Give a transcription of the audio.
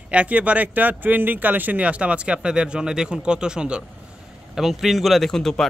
একেবারে একটা trending collection নিয়ে আসলাম আজকে আপনাদের জন্য। দেখুন কত সুন্দর, এবং প্রিন্টগুলো দেখুন।